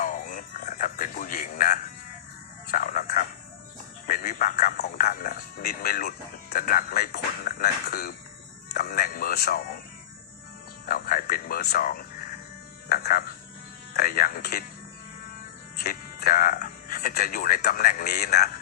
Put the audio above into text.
องถ้าเป็นผู้หญิงนะ สาวนะครับ เป็นวิบากกรรมของท่านนะดิ้นไม่หลุดจะดัดไม่พ้นนะนั่นคือ ตำแหน่งเบอร์สอง เอาใครเป็นเบอร์สอง นะครับ แต่ยังคิด จะอยู่ในตำแหน่งนี้นะ